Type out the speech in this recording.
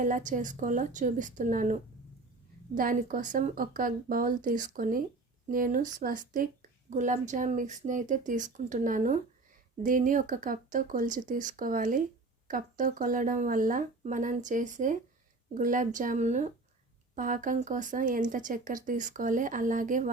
ఎలా చేసుకోవాలో చూపిస్తున్నాను. దానికోసం ఒక బౌల్ తీసుకొని నేను స్వస్తిక్ గులాబ్ జామ్ మిక్స్ని అయితే తీసుకుంటున్నాను. దీన్ని ఒక కప్తో కొలిచి తీసుకోవాలి. కప్తో కొలవడం వల్ల మనం చేసే గులాబ్ జామును పాకం కోసం ఎంత చక్కెర తీసుకోవాలి, అలాగే.